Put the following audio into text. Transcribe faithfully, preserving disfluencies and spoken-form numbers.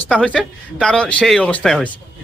হয়েছে, তারও সেই অবস্থায় হয়েছে।